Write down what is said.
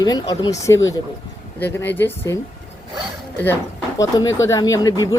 দিবেন, automatic save হয়ে যাবে। দেখেন এই যে সেম। প্রথমে কথা আমি আপনার ভিভোর।